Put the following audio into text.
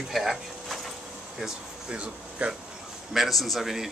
Pack has got medicines of any.